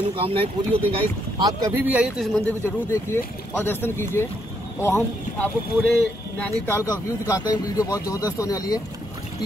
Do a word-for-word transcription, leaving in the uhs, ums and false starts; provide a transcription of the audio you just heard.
मनोकामनाएं पूरी होती हैं। गाइस आप कभी भी आइए तो इस मंदिर में जरूर देखिए और दर्शन कीजिए। और हम आपको पूरे नैनीताल का व्यू दिखाते हैं। वीडियो बहुत ज़बरदस्त होने वाली है।